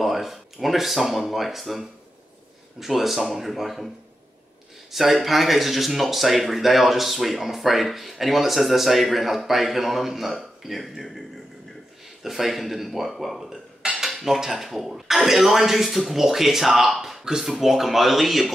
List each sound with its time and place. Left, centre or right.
0.0 s speech: centre
4.9 s speech: centre
17.2 s speech: centre